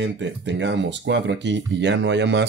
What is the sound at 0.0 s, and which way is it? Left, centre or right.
Speech, right.